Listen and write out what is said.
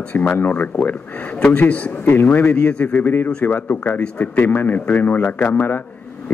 Si mal no recuerdo. Entonces, el 9-10 de febrero se va a tocar este tema en el Pleno de la Cámara.